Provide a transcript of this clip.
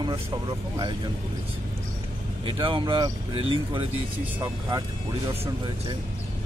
আমরা সব রকম আয়োজন করেছি। এটাও আমরা রেলিং করে দিয়েছি, সব ঘাট পরিদর্শন হয়েছে।